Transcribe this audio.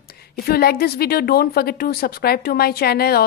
If you like this video, don't forget to subscribe to my channel.